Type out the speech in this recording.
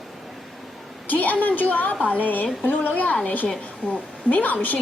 ဒီ MMQR ကဘာလဲရင်ဘယ်လိုလုပ်ရတာလဲရှင်ဟိုမိမမရှိ။